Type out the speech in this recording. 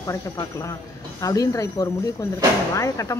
குறைக்க பார்க்கலாம் அப்படின்ற இப்போ ஒரு முடிவுக்கு வந்திருக்கேன். வாயை கட்ட.